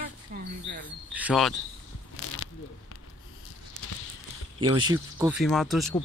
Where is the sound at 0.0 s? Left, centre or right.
Right.